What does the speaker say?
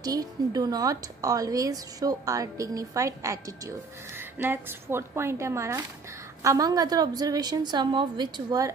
Do not always show our dignified attitude. Next fourth point है हमारा, among other observation some of which were